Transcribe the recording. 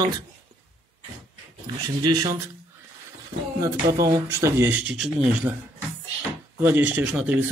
80, nad papą 40, czyli nieźle. 20 już na tej wysokości.